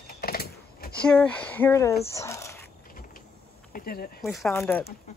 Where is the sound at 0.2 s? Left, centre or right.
Left.